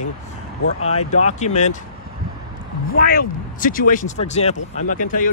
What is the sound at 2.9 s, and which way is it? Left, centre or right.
Speech, left.